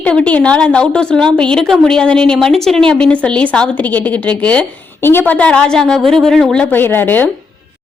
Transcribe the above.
வீட்டை விட்டு என்னால் அந்த அவுட் ஹவுஸ்லாம் இப்போ இருக்க முடியாதுன்னு, நீ மன்னிச்சிருனே அப்படின்னு சொல்லி சாவித்திரி கேட்டுக்கிட்டு இருக்கு. இங்க பார்த்தா ராஜாங்க விறுவிறுன்னு உள்ள போயிடுறாரு.